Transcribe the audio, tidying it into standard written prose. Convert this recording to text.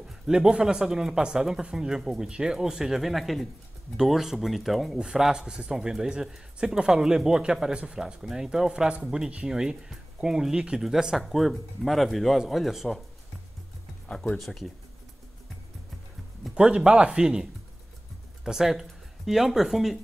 Le Beau foi lançado no ano passado, é um perfume de Jean Paul Gaultier, ou seja, vem naquele dorso bonitão, o frasco, vocês estão vendo aí, sempre que eu falo Le Beau aqui aparece o frasco, né? Então é o frasco bonitinho aí, com o líquido dessa cor maravilhosa, olha só a cor disso aqui. Cor de bala fine, tá certo? E é um perfume